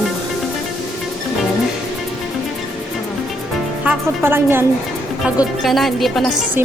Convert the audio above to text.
Ayan. Hakot pa lang yan. Pagod ka na, hindi pa.